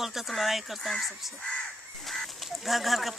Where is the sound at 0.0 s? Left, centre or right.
Centre.